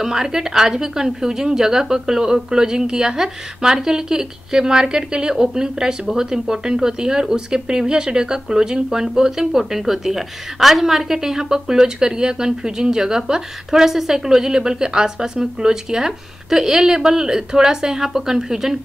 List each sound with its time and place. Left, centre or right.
0.0 s a woman's voice: centre